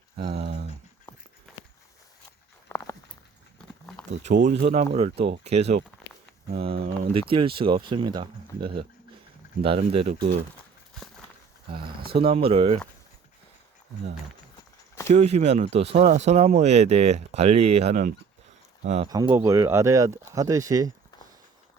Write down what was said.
또 좋은 소나무를 또 계속 느낄 수가 없습니다. 그래서 나름대로 소나무를 키우시면은 또 소나무에 대해 관리하는 방법을 알아야 하듯이.